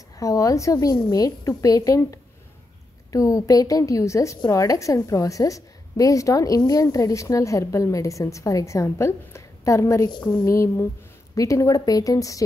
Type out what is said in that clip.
Have also been made to patent uses, products and process based on Indian traditional herbal medicines. For example, turmeric, neem, వీటిని కూడా patents.